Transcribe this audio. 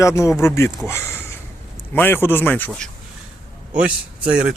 Обробітку. Має ходозменшувач. Ось цей.